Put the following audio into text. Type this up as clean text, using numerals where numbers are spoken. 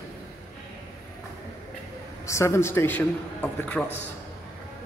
Seven Station of the Cross.